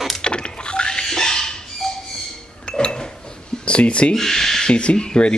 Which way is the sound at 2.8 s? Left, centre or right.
Left.